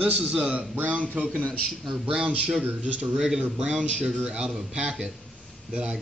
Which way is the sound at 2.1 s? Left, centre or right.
Centre.